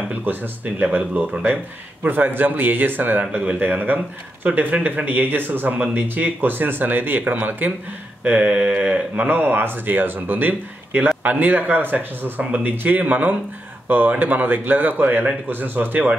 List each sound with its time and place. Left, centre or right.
0.2 s speech: right